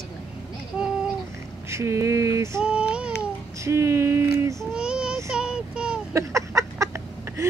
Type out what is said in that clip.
Cheese. Cheese.